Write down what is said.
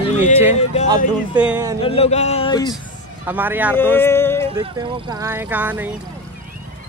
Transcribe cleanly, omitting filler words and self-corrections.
नीचे अब ढूंढते हैं हेलो गाइस, कुछ हमारे यार दोस्त, देखते हैं वो कहाँ है कहाँ नहीं।